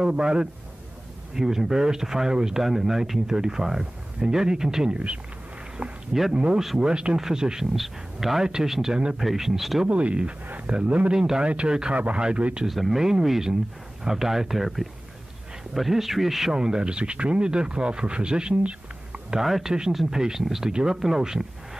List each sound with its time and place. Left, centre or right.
0.0 s speech: centre
4.9 s speech: right
6.3 s speech: centre
9.8 s speech: right
11.1 s speech: centre
12.6 s speech: centre
16.5 s speech: centre
19.3 s speech: centre